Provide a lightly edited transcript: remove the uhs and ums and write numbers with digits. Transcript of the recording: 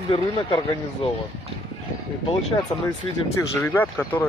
Рынок организован. И получается, мы видим тех же ребят, которые